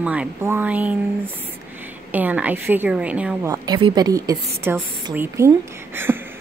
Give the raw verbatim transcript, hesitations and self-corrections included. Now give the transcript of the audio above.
My blinds, and I figure right now while everybody is still sleeping,